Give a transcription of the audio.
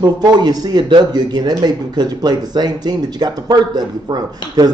Before you see a W again, that may be because you played the same team that you got the first W from. Because